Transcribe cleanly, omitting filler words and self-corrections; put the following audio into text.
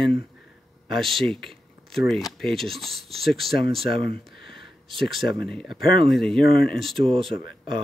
Ashiq 3, pages 677, 670. Apparently, the urine and stools of